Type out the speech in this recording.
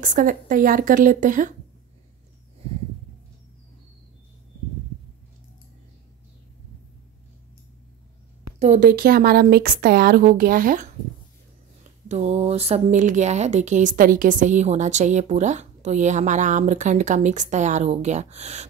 Mix तैयार कर लेते हैं। तो देखिए हमारा मिक्स तैयार हो गया है, तो सब मिल गया है। देखिए इस तरीके से ही होना चाहिए पूरा। तो ये हमारा आम्रखंड का मिक्स तैयार हो गया।